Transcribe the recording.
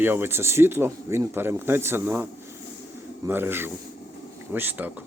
З'явиться світло, він перемкнеться на мережу. Ось так.